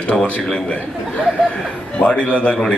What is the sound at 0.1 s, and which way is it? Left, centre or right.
Speech, centre.